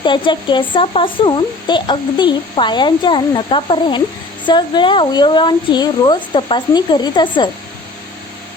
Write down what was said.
त्याच्या केसापासून ते अगदी पायांच्या नखापर्यंत सगळ्या अवयवांची रोज तपासणी करीत असत.